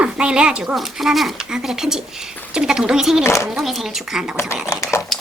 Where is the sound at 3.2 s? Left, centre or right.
Left.